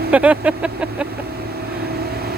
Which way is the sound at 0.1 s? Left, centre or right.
Centre.